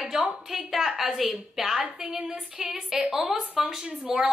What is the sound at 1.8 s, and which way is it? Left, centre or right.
A woman's voice, centre.